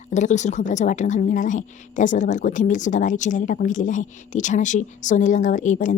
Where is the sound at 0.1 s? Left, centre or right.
Left.